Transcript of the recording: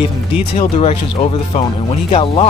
Gave him detailed directions over the phone, and when he got lost,